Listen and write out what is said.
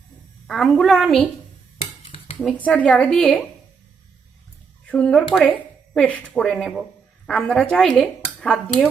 আমগুলো আমি মিক্সার জারে দিয়ে সুন্দর করে পেস্ট করে নেব। আপনারা চাইলে হাত দিয়েও।